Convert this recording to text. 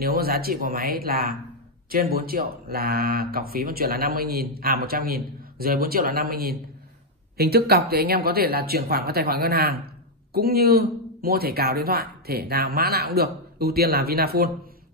Nếu mà giá trị của máy là trên 4 triệu là cọc phí vận chuyển là 50.000, à 100.000, dưới 4 triệu là 50.000. Hình thức cọc thì anh em có thể là chuyển khoản qua tài khoản ngân hàng cũng như mua thẻ cào điện thoại, thẻ nào mã nào cũng được, ưu tiên là Vinaphone.